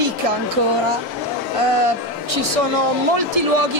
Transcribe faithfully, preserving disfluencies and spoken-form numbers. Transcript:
Ancora, eh, ci sono molti luoghi.